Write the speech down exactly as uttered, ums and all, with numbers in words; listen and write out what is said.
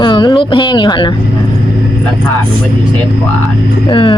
ออมันรูปแห้งอยู่หั่นนะ ราคาก็เบิดอยู่แสนกว่า เออ